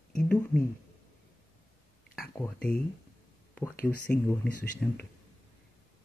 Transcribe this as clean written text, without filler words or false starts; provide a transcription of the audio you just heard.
E dormi. Acordei porque o Senhor me sustentou.